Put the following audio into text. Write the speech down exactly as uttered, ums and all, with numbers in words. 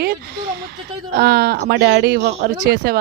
మా డాడీ చేసేవారు.